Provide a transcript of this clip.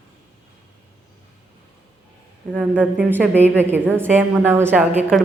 ಇದೊಂದು 10 ನಿಮಿಷ ಬೇಯಬೇಕಿದು. ಸೇಮ್ ನಾವು ಶಾವಿಗೆ ಕಡುಬು.